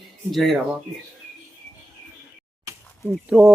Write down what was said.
જય રામાપીર. મિત્રો.